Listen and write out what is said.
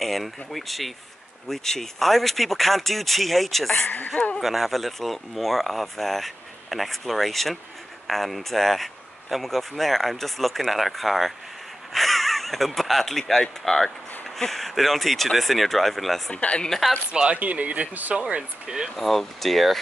In Wheatsheaf. Wheatsheaf. Irish people can't do THs. We're going to have a little more of an exploration and then we'll go from there. I'm just looking at our car. How badly I park. They don't teach you this in your driving lesson. And that's why you need insurance, kid. Oh dear.